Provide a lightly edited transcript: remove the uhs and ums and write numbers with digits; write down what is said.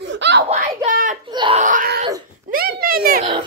Oh my God! Не, не, не.